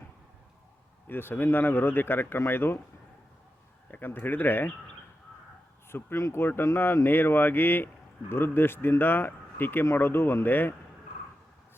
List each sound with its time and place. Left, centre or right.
1.0 s speech: left
3.9 s speech: left
5.9 s speech: left